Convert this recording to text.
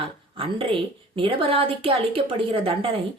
அன்றே நிரபராதிக்கு அளிக்கப்படுகிற தண்டனை.